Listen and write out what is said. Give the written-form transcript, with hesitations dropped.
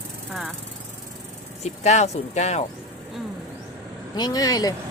อ่า 1909 อืม ง่ายๆเลย